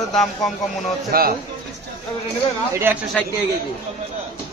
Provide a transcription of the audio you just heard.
দাম কম কম মনে হচ্ছে। হ্যাঁ। এটা 160 টাকা কেজি।